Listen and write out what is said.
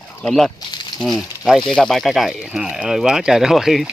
Lụm lên. Ừ. Đây thì các bạn coi coi. Trời ơi quá trời nó bự.